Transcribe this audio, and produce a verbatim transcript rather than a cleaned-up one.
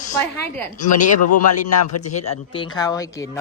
ไปห้าเดือน มื้อนี้เอฟบูมาลินน้ำเพิ่นจะเฮ็ดอันปิ้งข้าวให้กินเนาะ.